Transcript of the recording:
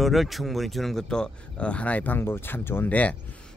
충분히 주는 것도 하나의 방법 참 좋은데.